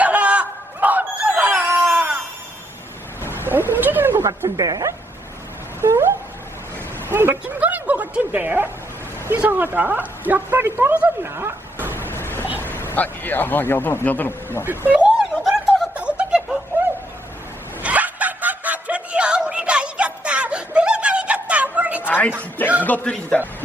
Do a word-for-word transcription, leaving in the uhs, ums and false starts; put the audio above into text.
멈춰라! 어, 움직이는 것 같은데? 어? 뭔가 찡그린 것 같은데? 이상하다. 약발이 떨어졌나? 아, 야, 여드름, 여드름. 야. 오, 여드름 터졌다. 어떡해. 어. 드디어 우리가 이겼다. 내가 이겼다. 물리쳤다. 아이, 진짜 이것들이 진짜.